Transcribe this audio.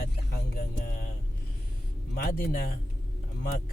Hanggang Madina, Makkah.